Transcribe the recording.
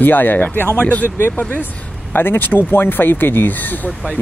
Yeah. How much does it weigh, Parvez? I think it's 2.5 kgs. 2.5.